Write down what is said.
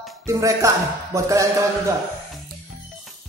Tim mereka nih, buat kalian-kalian juga.